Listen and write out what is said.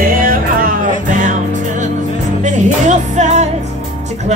There are mountains and hillsides to climb.